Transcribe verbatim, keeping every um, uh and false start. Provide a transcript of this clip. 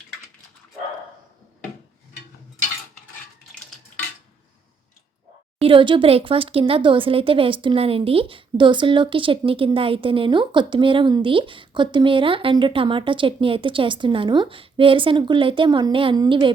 ఈరోజు బ్రేక్ఫాస్ట్ కింద దోశలు అయితే వేస్తున్నానండి. దోశల్లోకి చట్నీ కింద అయితే నేను కొత్తిమీర ఉంది, కొత్తిమీర అండ్ టమాటా చట్నీ అయితే చేస్తున్నాను. వేరుశనగ గుళ్ళు అయితే మొన్నే అన్ని.